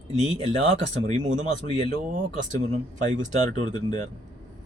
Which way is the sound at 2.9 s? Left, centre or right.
Right.